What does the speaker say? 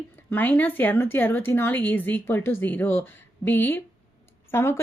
Minus 264 is equal to 0. B. சமக்குறி.